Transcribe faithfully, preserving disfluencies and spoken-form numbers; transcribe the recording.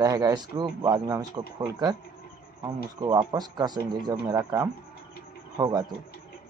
रहेगा स्क्रू, बाद में हम इसको खोलकर हम उसको वापस कसेंगे जब मेरा काम होगा तो।